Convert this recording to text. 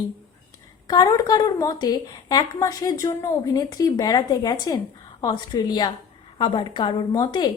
কারোর কারোর মতে এক মাসের জন্য অভিনেত্রী বেড়াতে গেছেন অস্ট্রেলিয়া, আবার কারোর মতে।